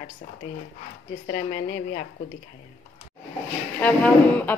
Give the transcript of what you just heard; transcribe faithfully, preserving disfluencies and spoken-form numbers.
सकते हैं, जिस तरह मैंने अभी आपको दिखाया। अब हम।